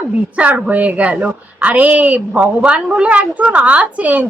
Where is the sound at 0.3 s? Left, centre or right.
Right.